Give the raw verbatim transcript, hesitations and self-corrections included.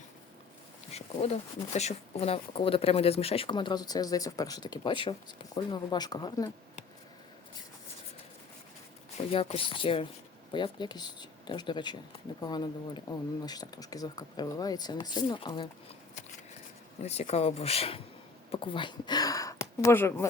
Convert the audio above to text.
Наша колода. Ну, те, що вона колода прямо йде з мішечком одразу, це я, здається, вперше таки бачу. Це прикольно, рубашка гарна. По якості, по як- якість теж, до речі, непогано доволі. О, ну, воно ще так трошки злегка переливається, не сильно, але, але цікаво, боже. Пакування. Боже,